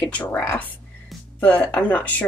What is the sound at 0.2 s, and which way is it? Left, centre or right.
Speech, left.